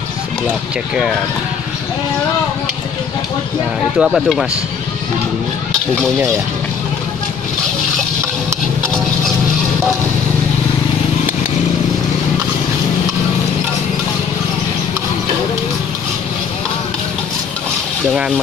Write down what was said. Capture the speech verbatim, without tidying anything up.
Seblak ceker. Nah, itu apa tuh, Mas? Bumbunya. Bumbunya ya. Dengan